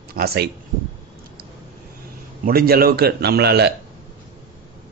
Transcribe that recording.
ஆசை. முடிஞ்ச அளவுக்கு நம்மளால்.